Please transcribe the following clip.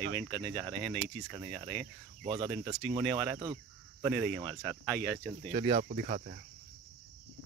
Event करने जा रहे हैं, नई चीज़ करने जा रहे हैं, बहुत ज़्यादा इंटरेस्टिंग होने वाला है, तो बने रहिए हमारे साथ। आइए आज चलते हैं, चलिए आपको दिखाते हैं।